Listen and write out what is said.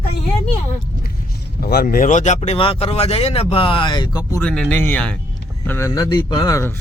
કઈ હે નહીં. હવે મેરોજ આપણી વાં કરવા જઈએ ને ભાઈ, કપૂરીને નહીં આવે અને નદી પણ.